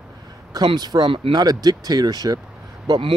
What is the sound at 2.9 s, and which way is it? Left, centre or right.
Speech, right.